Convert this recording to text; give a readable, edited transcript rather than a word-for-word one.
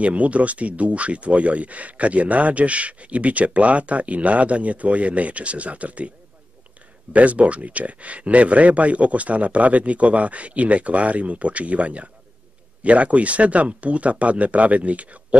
Mudrosti duši tvojoj, kad je nađeš i bit će plata i nadanje tvoje neće se zatrti. Bezbožniče, ne vrebaj oko stana pravednikova i ne kvari mu počivanja. Jer ako i 7 puta padne pravednik,